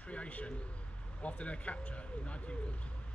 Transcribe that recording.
Creation after their capture in 1940.